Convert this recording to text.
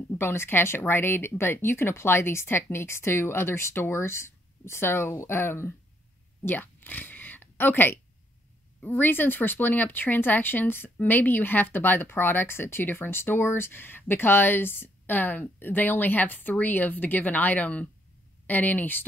Bonus cash at RiteAid, but you can apply these techniques to other stores. So, yeah. Okay. Reasons for splitting up transactions. Maybe you have to buy the products at two different stores because they only have three of the given item at any